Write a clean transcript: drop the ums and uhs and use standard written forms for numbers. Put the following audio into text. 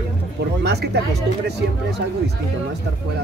Por más que te acostumbres, siempre es algo distinto, no estar fuera.